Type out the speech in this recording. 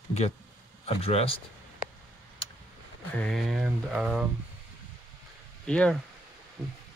get addressed. And yeah.